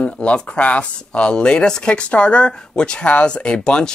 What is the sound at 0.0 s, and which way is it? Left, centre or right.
Speech, left.